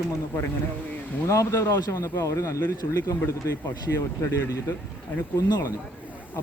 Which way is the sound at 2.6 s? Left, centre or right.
Left.